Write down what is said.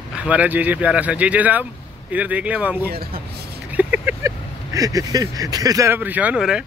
हमारा जे प्यारा सा जे साहब इधर देख लें हमको, बेचारा परेशान हो रहा है।